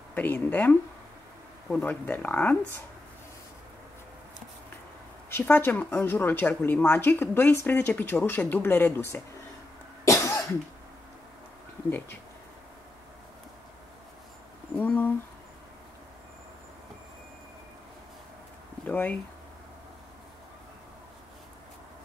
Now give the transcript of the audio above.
Prindem cu un ochi de lanț și facem în jurul cercului magic 12 piciorușe duble reduse. Deci 1, 2,